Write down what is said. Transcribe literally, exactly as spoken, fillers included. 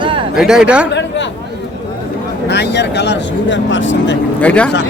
এটা এটা? নাইয়ার কালার ঝুল আর পার্সেন্ট দেখেন। এটা?